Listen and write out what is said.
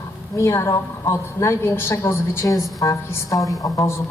Mija rok od największego zwycięstwa w historii obozu.